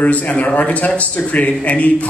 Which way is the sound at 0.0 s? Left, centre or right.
Left.